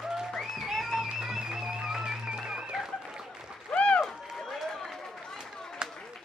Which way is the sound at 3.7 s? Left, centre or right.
Left.